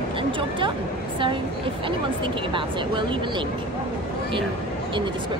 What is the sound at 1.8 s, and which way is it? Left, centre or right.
Speech, centre.